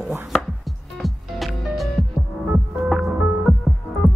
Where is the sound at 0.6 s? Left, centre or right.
Centre.